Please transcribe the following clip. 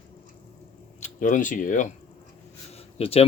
이런 식이에요. 제